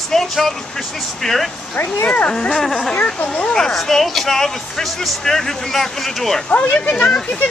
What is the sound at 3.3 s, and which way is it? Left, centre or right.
Speech, centre.